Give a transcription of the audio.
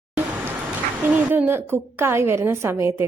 ഇനി ഇതൊന്ന് കുക്കായി വരുന്ന സമയത്തേക്ക്.